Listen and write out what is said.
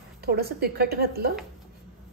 थोडंसं तिखट घातलं.